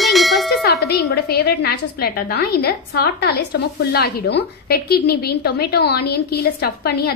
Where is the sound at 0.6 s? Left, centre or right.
Left.